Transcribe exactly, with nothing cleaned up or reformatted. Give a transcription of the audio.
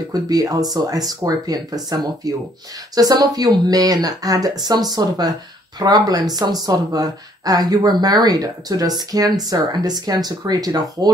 It could be also a scorpion for some of you. So some of you men had some sort of a problem, some sort of a, uh, you were married to this Cancer, and this Cancer created a whole